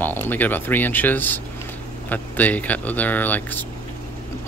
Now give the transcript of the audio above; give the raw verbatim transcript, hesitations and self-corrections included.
Only get about three inches, but they cut, they're like.